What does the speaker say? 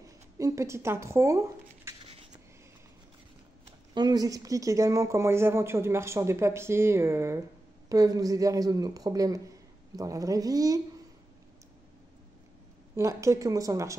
Une petite intro. On nous explique également comment les aventures du marcheur de papier peuvent nous aider à résoudre nos problèmes dans la vraie vie. Là, quelques mots sur le marcheur.